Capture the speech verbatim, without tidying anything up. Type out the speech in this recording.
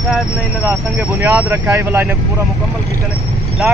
साहब ने इन्हां दा संगे बुनियाद रखा है, भला इन्हें पूरा मुकम्मल कीते ने।